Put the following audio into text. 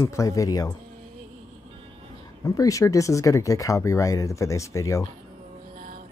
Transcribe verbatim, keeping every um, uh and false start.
Play video. I'm pretty sure this is gonna get copyrighted for this video.